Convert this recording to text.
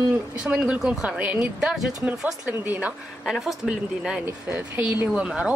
شنو نقول لكم آخر، يعني الدار جات من فوسط المدينة، أنا فوسط من المدينة، يعني في حي اللي هو معروف.